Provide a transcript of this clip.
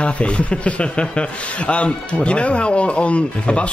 Happy. You know how on a bus